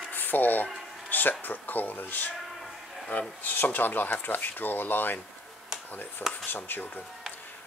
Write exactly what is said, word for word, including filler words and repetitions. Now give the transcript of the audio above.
Four separate corners. Um, sometimes I have to actually draw a line on it for, for some children.